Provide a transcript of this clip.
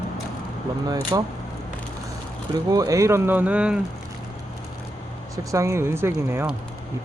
런너에서, 그리고 A 런너는 색상이 은색이네요.